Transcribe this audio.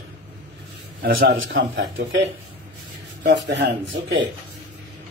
And it's not as compact, okay? Off the hands, okay.